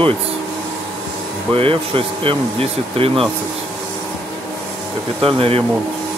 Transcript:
Deutz BF6M1013. Капитальный ремонт.